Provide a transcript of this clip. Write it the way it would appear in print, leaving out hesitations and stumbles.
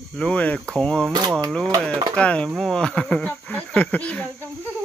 Lub khoom muaj, lub qaij muaj.